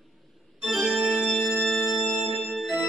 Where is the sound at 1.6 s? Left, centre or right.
Centre.